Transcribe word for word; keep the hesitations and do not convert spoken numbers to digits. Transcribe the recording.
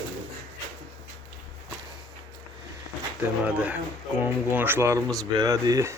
Deməli, qonum qonşularımız belədir.